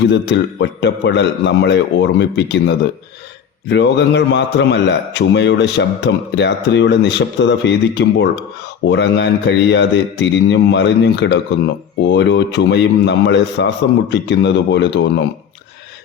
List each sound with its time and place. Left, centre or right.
0.1 s a man's voice: left